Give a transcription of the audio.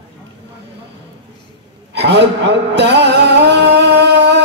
حتى.